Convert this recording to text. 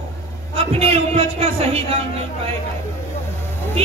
अपने उपज का सही दाम मिल पाएगा।